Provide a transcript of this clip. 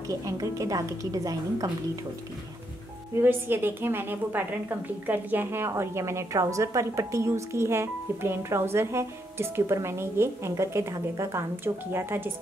के एंकर के धागे की डिज़ाइनिंग कंप्लीट हो चुकी है। व्यूअर्स ये देखें, मैंने वो पैटर्न कंप्लीट कर लिया है और ये मैंने ट्राउज़र पर ही पट्टी यूज़ की है। ये प्लेन ट्राउज़र है जिसके ऊपर मैंने ये एंकर के धागे का काम जो किया था, जिस।